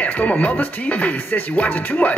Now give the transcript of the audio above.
On my mother's TV, says she watches too much.